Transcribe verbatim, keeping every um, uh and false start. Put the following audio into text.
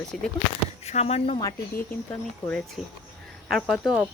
দেখুন, সামান্য মাটি দিয়ে কিন্তু আমি করেছি। আর কত।